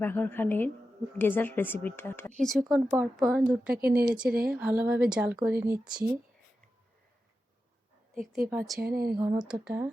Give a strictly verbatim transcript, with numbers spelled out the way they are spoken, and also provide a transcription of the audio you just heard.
বাকরখানির dessert রেসিপিটা। কিছুক্ষণ পর পর দুধটাকে নেড়ে চেড়ে ভালোভাবে জাল করে নিচ্ছি। দেখতেই পাচ্ছেন এর ঘনত্বটা।